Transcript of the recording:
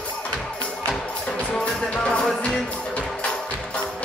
Comme si on était dans la voisine.